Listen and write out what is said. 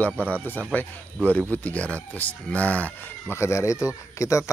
2.800 sampai 2.300. Nah, maka dari itu kita